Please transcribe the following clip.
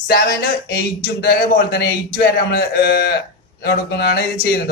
7 8ഉം അതേപോലെ തന്നെ 8 വരെ നമ്മൾ കൊടുക്കുന്നതാണ് ഇത് ചെയ്യുന്നത്.